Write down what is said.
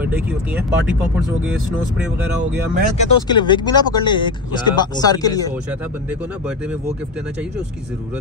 Birthday की होती हैं, पार्टी पॉपर्स हो गए, स्नो स्प्रे वगैरह हो गया। मैं कहता हूँ उसके लिए विग भी ना पकड़ ले एक, उसके सर के लिए। सोचा था बंदे को ना बर्थडे में वो गिफ्ट देना चाहिए जो उसकी जरूरत।